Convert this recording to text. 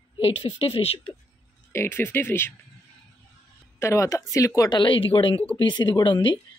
850 free ship, 850 free ship. తర్వాత silk కోటాలో ఇది కూడా ఇంకొక పీస్, ఇది కూడా ఉంది.